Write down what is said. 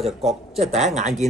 就覺即係第一眼見。